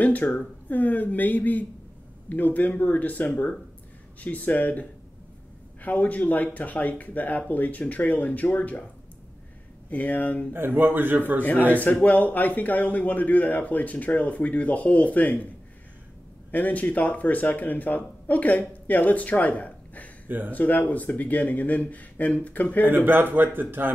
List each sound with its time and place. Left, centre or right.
0.0 s a man's voice: left
9.8 s a man's voice: left
10.5 s a man's voice: right
11.7 s a man's voice: left
16.5 s a man's voice: left
20.2 s speech: right
20.5 s a man's voice: left
22.8 s a man's voice: right